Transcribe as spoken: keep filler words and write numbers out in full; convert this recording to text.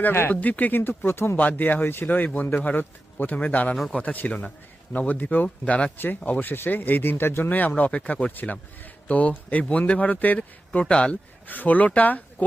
নবদ্বীপকে কিন্তু প্রথম বাদ দেওয়া হয়েছিল, এই বন্দে ভারত প্রথমে দাঁড়ানোর কথা ছিল না, নবদ্বীপেও দাঁড়াচ্ছে অবশেষে। এই দিনটার জন্যই আমরা অপেক্ষা করছিলাম। তো এই বন্দে ভারতের টোটাল ষোলোটা।